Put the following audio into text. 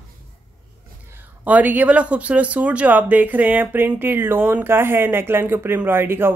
और ये वाला खूबसूरत सूट जो आप देख रहे हैं प्रिंटेड लोन का है, नेकलाइन के ऊपर एम्ब्रॉयडरी का।